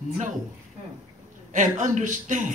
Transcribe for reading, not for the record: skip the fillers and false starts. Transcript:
Know and understand.